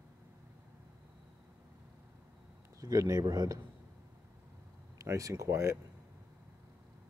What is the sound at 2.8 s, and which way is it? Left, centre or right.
Speech, right.